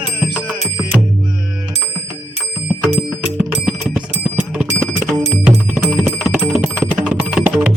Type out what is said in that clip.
सके।